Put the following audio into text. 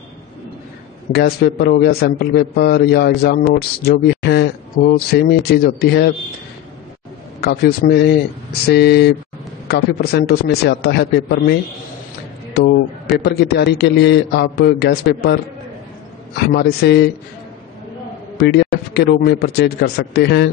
Gas paper हो गया, sample paper या एग्ज़ाम नोट्स जो भी हैं वो सेम ही चीज़ होती है। काफ़ी उसमें से काफ़ी परसेंट उसमें से आता है पेपर में। तो पेपर की तैयारी के लिए आप गैस पेपर हमारे से PDF के रूप में परचेज कर सकते हैं।